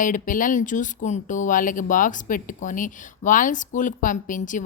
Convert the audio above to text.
పిల్లల్ని చూసుకుంటూ వాళ్ళకి బాక్స్ పెట్టుకొని వాళ్ళని స్కూల్కి పంపించి.